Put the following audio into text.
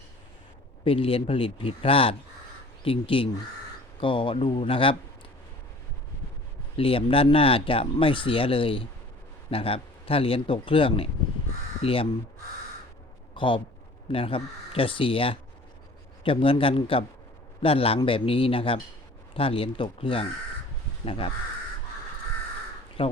เป็นเหรียญผลิตผิดพลาด จริงๆ ก็ดูนะครับ เหลี่ยมด้านหน้าจะไม่เสียเลย นะครับ ถ้าเหรียญตกเครื่องเนี่ย เหลี่ยม ขอบนะครับ จะเสีย จะเหมือนกันกับด้านหลังแบบนี้นะครับ ถ้าเหรียญตกเครื่อง นะครับ เรา